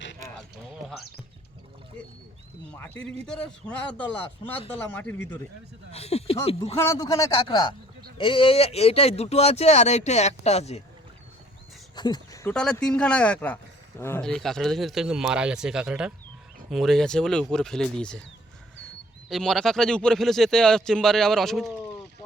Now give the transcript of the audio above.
মাটির ভিতরে সোনার দলা, সোনার দলা মাটির ভিতরে সব দুখানা দুখানা কাঁকড়া। এই এই এইটাই দুটো আছে আর এইটা একটা আছে, টোটালে তিনখানা কাঁকড়া। আর এই কাঁকড়া দেখে কিন্তু মারা গেছে, এই কাঁকড়াটা মরে গেছে বলে উপরে ফেলে দিয়েছে। এই মরা কাঁকড়া যে উপরে ফেলেছে, এতে আর চেম্বারে আবার অসুবিধা।